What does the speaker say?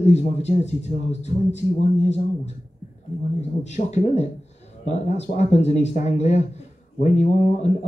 Lose my virginity till I was 21 years old. 21 years old. Shocking, isn't it? But that's what happens in East Anglia when you are an